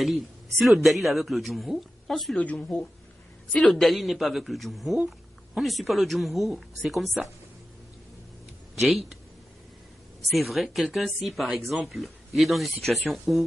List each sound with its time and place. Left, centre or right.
0.0 s speech: centre
2.4 s speech: left
3.6 s speech: centre
8.7 s speech: centre
10.3 s speech: centre